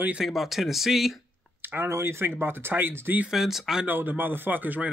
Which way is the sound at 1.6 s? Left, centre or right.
Right.